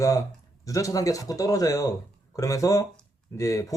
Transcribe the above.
누전 차단기가 자꾸 떨어져요. 그러면서 이제